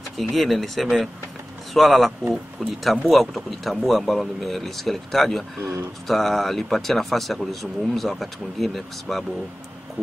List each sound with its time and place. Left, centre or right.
0.2 s speech: centre
5.6 s speech: right
6.0 s speech: centre